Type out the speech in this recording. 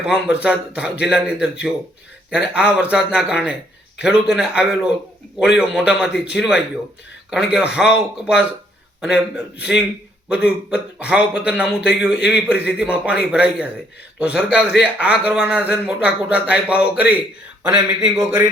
Farm વરસાદ જિલ્લાની અંદર થયો ત્યારે આ વરસાદના કારણે ખેડૂતોને આવેલો કોળીઓ મોઢામાંથી છીનવાઈ ગયો, કારણ કે હાવ કપાસ અને સિંગ બધું હાવ પતરનામું થઈ ગયું એવી પરિસ્થિતિમાં પાણી ભરાઈ ગયા છે. તો સરકાર છે આ કરવાના છે, મોટા ખોટા તાઇફાઓ કરી અને મિટિંગો કરી.